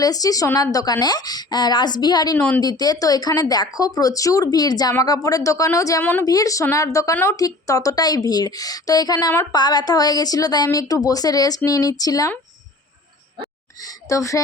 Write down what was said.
এসেছি সোনার দোকানে, রাসবিহারী নন্দীতে। তো এখানে দেখো প্রচুর ভিড়, জামা কাপড়ের দোকানেও যেমন ভিড়, সোনার দোকানেও ঠিক ততটাই ভিড়। তো এখানে আমার পা ব্যথা হয়ে গেছিলো, তাই আমি একটু বসে রেস্ট নিয়ে নিচ্ছিলাম। তো।